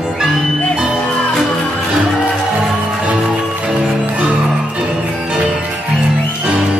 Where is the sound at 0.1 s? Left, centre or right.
Centre.